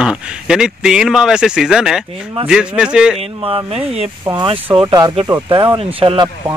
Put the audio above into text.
हाँ, यानी 3 माह वैसे सीजन है, जिसमें से 3 माह में ये 500 टारगेट होता है और इंशाल्लाह।